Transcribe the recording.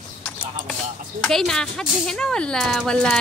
جاي مع حد هنا ولا؟